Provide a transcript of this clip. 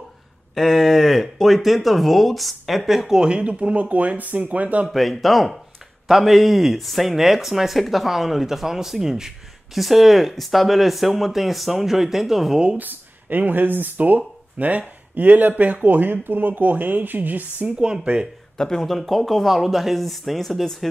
80 volts é percorrido por uma corrente de 50 amperes. Então, tá meio sem nexo, mas o que que tá falando ali? Tá falando o seguinte, que você estabeleceu uma tensão de 80 volts em um resistor, né? E ele é percorrido por uma corrente de 5 amperes. Tá perguntando qual que é o valor da resistência desse